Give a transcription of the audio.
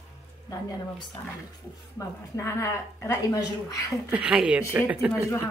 لاني أنا ما بستعمل الكفوف، ما بعرف، أنا رأيي مجروح. حياتي. شهادتي مجروحة.